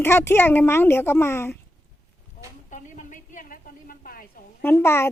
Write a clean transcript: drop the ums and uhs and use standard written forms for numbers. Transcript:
ข้าวเที่ยงเนี่ยมั้ง เดี๋ยวก็มา โอ้ ตอนนี้มันไม่เที่ยงแล้ว ตอนนี้มันบ่าย 2 มันบ่าย